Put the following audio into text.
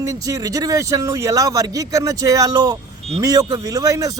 సంబంధించి రిజర్వేషన్లు ఎలా వర్గీకరణ చేయాలో మీ యొక్క విలువైన.